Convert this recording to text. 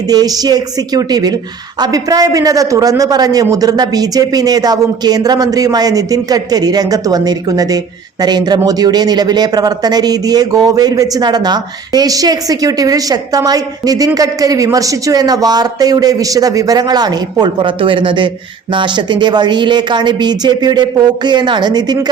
ദേശീയ എക്സിക്യൂട്ടീവിൽ അഭിപ്രായ ഭിന്നത തുറന്നു പറഞ്ഞ് മുതിർന്ന ബിജെപി നേതാവും കേന്ദ്രമന്ത്രിയുമായ നിതിൻ ഗഡ്കരി രംഗത്ത് വന്നിരിക്കുന്നത്. നരേന്ദ്രമോദിയുടെ നിലവിലെ പ്രവർത്തന രീതിയെ ഗോവയിൽ വെച്ച് നടന്ന ദേശീയ എക്സിക്യൂട്ടീവിൽ ശക്തമായി നിതിൻ ഗഡ്കരി വിമർശിച്ചു എന്ന വാർത്തയുടെ വിശദ വിവരങ്ങളാണ് ഇപ്പോൾ പുറത്തുവരുന്നത്. നാശത്തിന്റെ വഴിയിലേക്കാണ് ബിജെപിയുടെ പോക്ക് എന്നാണ് നിതിൻ.